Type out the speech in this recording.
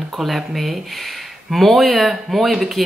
Collab mee. Mooie, mooie bikini.